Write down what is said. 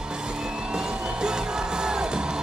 Good night!